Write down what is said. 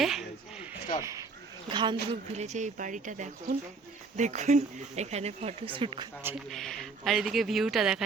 ঘান্দ্রুক ভিলেজে এই বাড়িটা দেখুন, দেখুন এখানে ফটো শুট করছে, আর এদিকে ভিউটা দেখা।